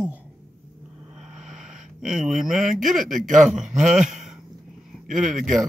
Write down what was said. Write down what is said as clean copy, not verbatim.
Anyway, man, get it together, man. Get it together.